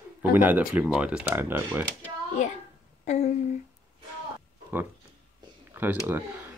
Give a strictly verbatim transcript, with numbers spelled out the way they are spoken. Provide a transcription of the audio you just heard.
But we know that Flynn Rider's down, don't we? Yeah. Um. Go on. Close it up then.